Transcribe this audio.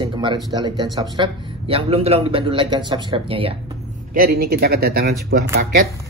Yang kemarin sudah like dan subscribe, yang belum tolong dibantu like dan subscribe-nya ya. Oke, hari ini kita kedatangan sebuah paket.